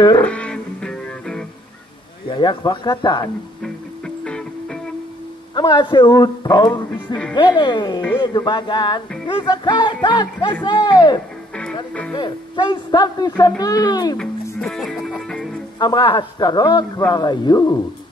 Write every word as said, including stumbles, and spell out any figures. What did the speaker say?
כי היה כבר קטן. אמרה שהוא טוב בשביל ילד בגן, היא זרקה את הכסף! אני זוכר שהסתרתי שנים! אמרה, השטרות כבר היו.